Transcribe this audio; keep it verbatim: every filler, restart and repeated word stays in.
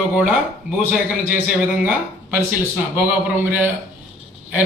కూడా భూసేకరణ చేసే విధంగా పరిశీలిస్తున్నాం. భోగాపురం.